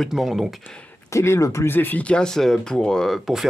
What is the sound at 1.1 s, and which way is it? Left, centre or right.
Speech, left.